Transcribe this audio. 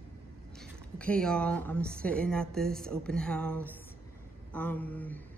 Okay, y'all, I'm sitting at this open house.